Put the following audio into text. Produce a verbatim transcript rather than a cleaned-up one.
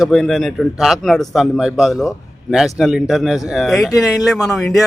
పోయినరు అనేటువంటి టాక్ నడుస్తుంది మహిబాద్లో, national, international. Eighty నైన్లే మనం ఇండియా.